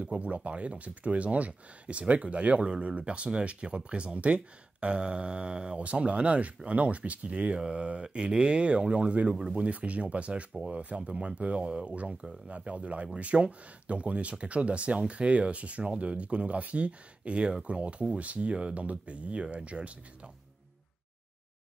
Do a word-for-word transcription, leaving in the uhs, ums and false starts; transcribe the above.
De quoi vous leur parler, donc c'est plutôt les anges. Et c'est vrai que d'ailleurs, le, le, le personnage qui est représenté euh, ressemble à un ange, un ange puisqu'il est euh, ailé. On lui a enlevé le, le bonnet phrygien au passage pour euh, faire un peu moins peur euh, aux gens que dans la période de la Révolution. Donc on est sur quelque chose d'assez ancré, euh, ce genre d'iconographie, et euh, que l'on retrouve aussi euh, dans d'autres pays, euh, Angels, et cetera.